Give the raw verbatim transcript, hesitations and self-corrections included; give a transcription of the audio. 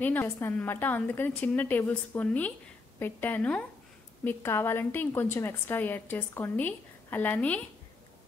నేను చేస్తాను అనమాట, అందుకని చిన్న టేబుల్ స్పూన్ని పెట్టాను. మీకు కావాలంటే ఇంకొంచెం ఎక్స్ట్రా యాడ్ చేసుకోండి. అలానే.